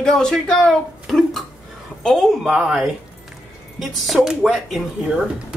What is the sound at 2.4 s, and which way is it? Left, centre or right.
Speech, centre.